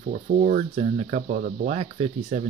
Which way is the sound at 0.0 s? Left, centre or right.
Right.